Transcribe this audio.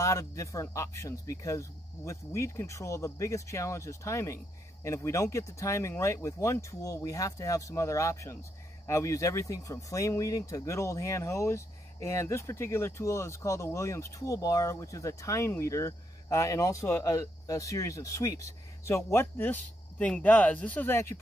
Lot of different options because with weed control, the biggest challenge is timing. And if we don't get the timing right with one tool, we have to have some other options. We use everything from flame weeding to good old hand hose. And this particular tool is called a Williams Toolbar, which is a tine weeder and also a series of sweeps. So what this thing does, this is actually